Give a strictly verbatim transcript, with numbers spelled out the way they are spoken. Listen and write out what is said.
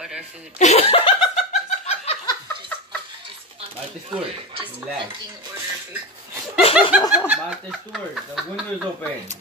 Order food. Martha Stewart, relax. Martha Stewart, the window's open.